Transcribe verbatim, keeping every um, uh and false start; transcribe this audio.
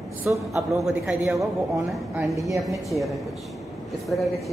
सो, आप लोगों को दिखाई दिया होगा वो ऑन है। एंड ये अपने चेयर है, कुछ इस प्रकार के।